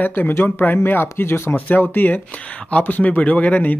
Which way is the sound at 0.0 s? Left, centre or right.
Left.